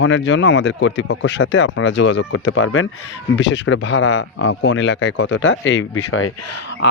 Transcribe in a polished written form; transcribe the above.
জন্য আমাদের কর্তৃপক্ষের সাথে আপনারা যোগাযোগ করতে পারবেন, বিশেষ করে ভাড়া কোন এলাকায় কতটা এই বিষয়ে।